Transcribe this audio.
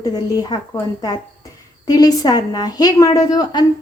ಊಟದಲ್ಲಿ ಹಾಕುವಂಥ ತಿಳಿಸಾರನ್ನ ಹೇಗೆ ಮಾಡೋದು ಅಂತ.